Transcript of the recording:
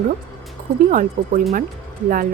খুবই অল্প পরিমাণ লাল।